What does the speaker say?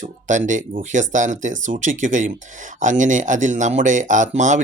തന്റെ ഗുഹ്യസ്ഥാനത്ത് സൂക്ഷിക്കുകയും അങ്ങനെ അതിൽ നമ്മുടെ ആത്മാവിൽ.